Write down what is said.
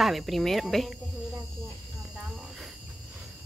Sabe, primero, ve. Mira, aquí andamos.